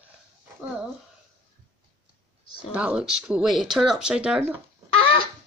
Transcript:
Well, so that looks cool. Wait, turn it upside down. Ah!